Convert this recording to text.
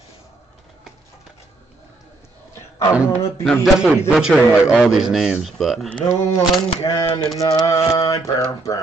I'm definitely butchering like all these names, but no one can deny.